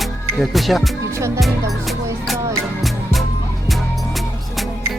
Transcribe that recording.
그게 끝이야? 유치원 다닌다고 수고했어 이러면서.